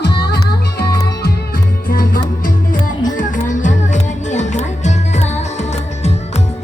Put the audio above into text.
หากัน จากวันเป็นเดือนห่างหลังเดือนเงียบหายไปนาน